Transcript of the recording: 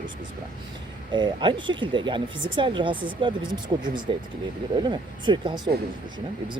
Biz buna. Aynı şekilde yani fiziksel rahatsızlıklar da bizim psikolojimizi de etkileyebilir, öyle mi? Sürekli hasta olduğunuzu düşünün. Bizim